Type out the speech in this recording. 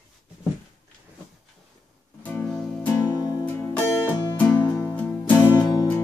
(no speech)